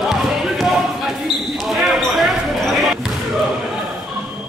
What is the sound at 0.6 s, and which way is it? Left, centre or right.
Basketball bounce, centre.